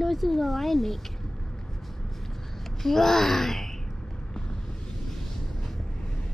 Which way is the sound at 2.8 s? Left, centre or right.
Centre.